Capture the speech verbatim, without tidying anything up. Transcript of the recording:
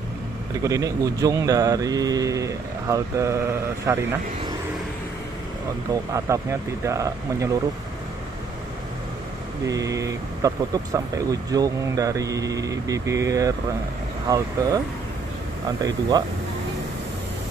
Berikut ini ujung dari halte Sarinah. Untuk atapnya tidak menyeluruh, di tertutup sampai ujung dari bibir halte lantai dua.